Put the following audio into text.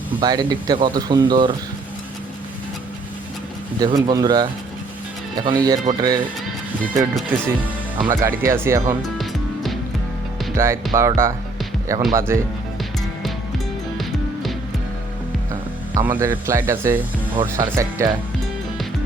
বাইরের দিকটা কত সুন্দর দেখুন বন্ধুরা। এখন এয়ারপোর্টের ভিতরে ঢুকতেছি, আমরা গাড়িতে আছি এখন। রাত 12টা এখন বাজে। আমাদের ফ্লাইট আছে ভোর 4:30।